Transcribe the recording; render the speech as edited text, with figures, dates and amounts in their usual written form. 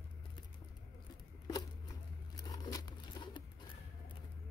(no speech)